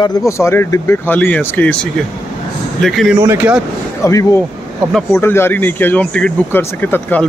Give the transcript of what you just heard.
यार देखो सारे डिब्बे खाली हैं इसके एसी के, लेकिन इन्होंने क्या अभी वो अपना पोर्टल जारी नहीं किया जो हम टिकट बुक कर सके तत्काल।